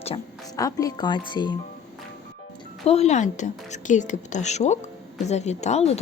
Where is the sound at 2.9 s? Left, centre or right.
Left.